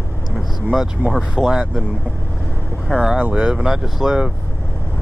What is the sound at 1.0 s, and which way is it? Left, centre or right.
Speech, right.